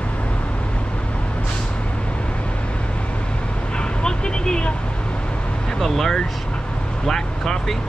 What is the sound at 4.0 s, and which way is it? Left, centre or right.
Vehicle, centre.